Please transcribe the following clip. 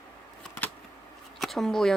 전부.